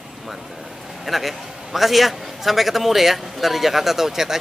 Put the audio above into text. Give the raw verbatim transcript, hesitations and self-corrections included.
Mantap. Enak ya. Makasih ya. Sampai ketemu deh ya. Ntar di Jakarta atau chat aja.